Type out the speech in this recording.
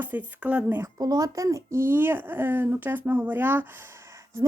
Досить складних полотен і, ну, чесно говоря, з